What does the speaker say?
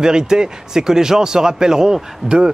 Vérité, c'est que les gens se rappelleront de